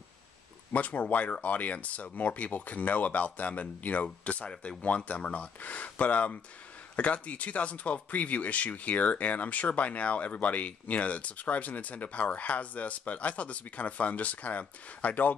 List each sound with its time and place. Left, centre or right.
0.7 s speech: left